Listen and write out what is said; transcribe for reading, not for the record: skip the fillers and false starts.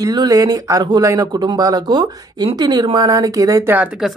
ఇల్లు లేని అర్హులైన కుటుంబాలకు ఇంటి నిర్మాణానికి ఏదైతే ఆర్థిక